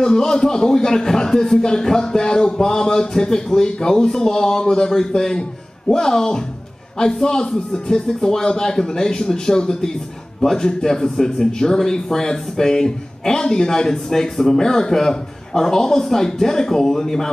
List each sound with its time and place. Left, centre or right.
0.0 s speech: centre